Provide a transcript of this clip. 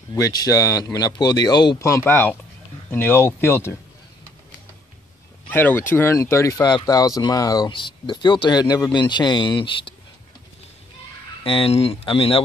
Which when I pulled the old pump out and the old filter, had over 235,000 miles. The filter had never been changed, and I mean that